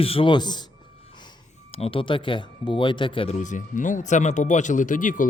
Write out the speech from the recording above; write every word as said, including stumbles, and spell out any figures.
Ото таке, буває таке, друзі. Ну, це ми побачили тоді, коли.